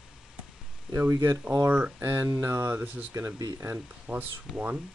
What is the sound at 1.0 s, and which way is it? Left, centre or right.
Speech, right.